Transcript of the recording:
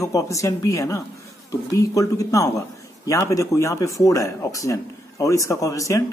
Coefficient B है ना, तो B equal to कितना होगा, यहाँ पे देखो यहाँ पे 4 है ऑक्सीजन और इसका कोएफिशिएंट।